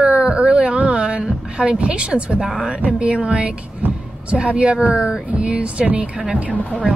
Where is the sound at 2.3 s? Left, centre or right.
Centre.